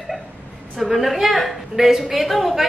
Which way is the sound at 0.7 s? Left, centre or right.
Centre.